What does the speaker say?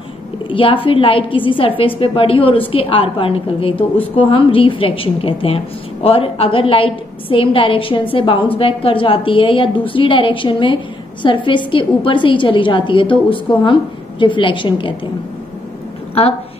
या फिर लाइट किसी सरफेस पे पड़ी और उसके आर पार निकल गई तो उसको हम रिफ्रैक्शन कहते हैं। और अगर light same direction से बाउंस बैक कर जाती है या दूसरी डायरेक्शन में सरफेस के ऊपर से ही चली जाती है तो उसको हम रिफ्लेक्शन कहते हैं। अब